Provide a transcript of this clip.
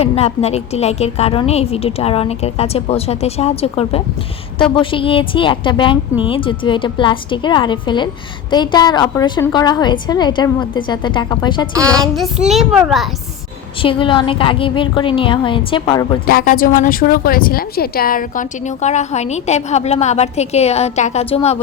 না, আপনার একটি লাইকের কারণে এই ভিডিওটা আর অনেকের কাছে পৌঁছাতে সাহায্য করবে। তো বসে গিয়েছি একটা ব্যাংক নিয়ে, যদিও এটা প্লাস্টিকের RFL এর। তো এটার অপারেশন করা হয়েছিল, এটার মধ্যে যত টাকা পয়সা ছিল And the sleeper bus. সেগুলো অনেক আগে বের করে নেওয়া হয়েছে। পরবর্তী টাকা জমানো শুরু করেছিলাম, সেটা আর কন্টিনিউ করা হয়নি, তাই ভাবলাম আবার থেকে টাকা জমাবো।